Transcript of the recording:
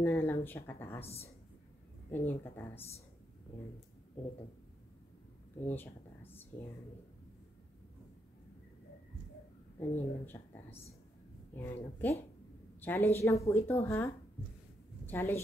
Na lang siya kataas. Ganyan kataas. Yan. Ganito. Ganyan siya kataas. Yan. Ganyan lang siya kataas. Yan. Okay? Challenge lang po ito, ha. Challenge.